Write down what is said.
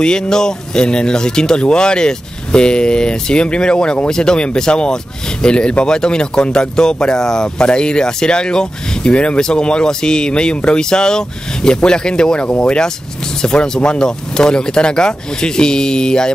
En los distintos lugares. Si bien primero, bueno, como dice Tommy, empezamos, el papá de Tommy nos contactó para ir a hacer algo, y primero empezó como algo así medio improvisado, y después la gente, bueno, como verás, se fueron sumando todos los que están acá. Muchísimo. Y además